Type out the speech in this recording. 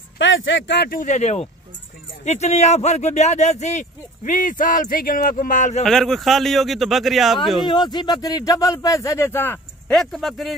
पैसे काटू दे दो। इतनी ऑफर को ब्याह देसी 20 साल से गिनवा को माल दो। अगर कोई खाली होगी तो बकरी आपकी होगी। खाली होसी बकरी डबल पैसे देता। एक बकरी।